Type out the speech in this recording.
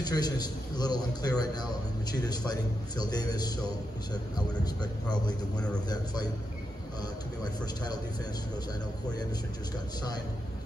Situation is a little unclear right now. I mean, Machida is fighting Phil Davis, so he said I would expect probably the winner of that fight to be my first title defense, because I know Corey Anderson just got signed.